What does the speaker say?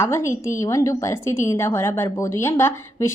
ರೀತಿ ಈ ಒಂದು ಪರಿಸ್ಥಿತಿಯಿಂದ ಹೊರಬರ್ಬೋದು ಎಂಬ.